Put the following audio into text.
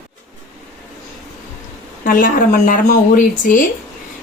நல்லா அரை மணி நேரமாக ஊறிடுச்சு.